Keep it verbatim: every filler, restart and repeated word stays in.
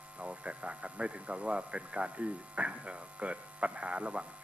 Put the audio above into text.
เราแตกต่างกันไม่ถึงกับว่าเป็นการที่ เกิดปัญหาระหว่าง